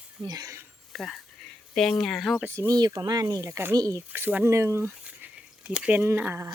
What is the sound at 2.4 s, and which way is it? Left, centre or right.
Speech, right.